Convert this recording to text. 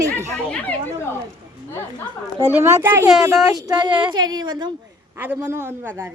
വലിയമാക്ക് ഏതോ ഇഷ്ടമായ. ചെടി വന്നും അത് വന്നും ഒന്ന്.